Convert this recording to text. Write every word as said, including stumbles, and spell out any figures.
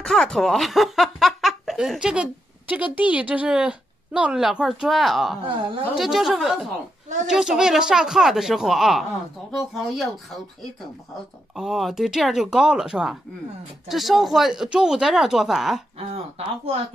炕头啊，呃，这个这个地这是弄了两块砖啊，这就是为就是为了上炕的时候啊。嗯，走走好腰疼腿疼不好走。哦，对，这样就高了是吧？嗯。这生活中午在这儿做饭。嗯，大火。